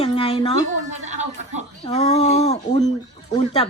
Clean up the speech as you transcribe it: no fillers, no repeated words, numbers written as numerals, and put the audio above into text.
ยังไงเนาะ พี่อุ่นเขาจะเอาก่อน อ๋อ อุ่น อุ่นจับ